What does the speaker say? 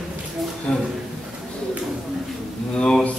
No.